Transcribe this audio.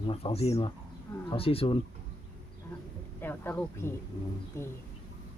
24 เนาะ 240 แล้วแต่ลูกพี่ตี